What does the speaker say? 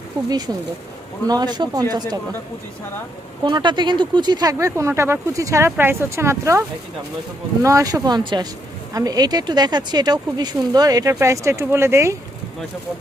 খুবই সুন্দর, 950 টাকা। কুচি ছাড়া। কোনোটাতে কিন্তু কুচি থাকবে, কোনোটা আবার কুচি ছাড়া। প্রাইস হচ্ছে মাত্র একই দাম, 950। 950। আমি এইটা একটু দেখাচ্ছি, এটাও খুবই সুন্দর। এটার প্রাইসটা একটু বলে দেই। 950।